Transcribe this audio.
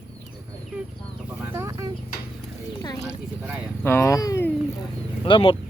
ก็ประมาณ 40 ไร่อะ อ๋อ แล้วหมด